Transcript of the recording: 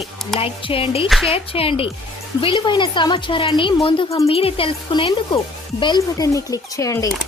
Like చేయండి, share చేయండి. విలువైన సమాచారాన్ని ముందుగా మీరే తెలుసుకునేందుకు బెల్ బటన్ని క్లిక్ చేయండి.